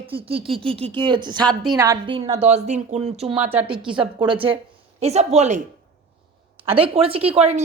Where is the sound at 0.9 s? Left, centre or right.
Centre.